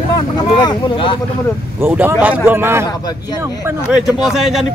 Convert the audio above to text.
Gua udah pas gua mah. Weh, jempol saya jangan.